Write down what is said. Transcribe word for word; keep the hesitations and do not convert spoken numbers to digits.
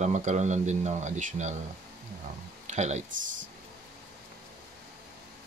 Magkaroon lang din ng additional um, highlights.